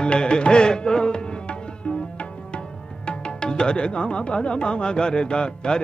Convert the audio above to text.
ले गो। रे ग म प ध प म ग रे सा।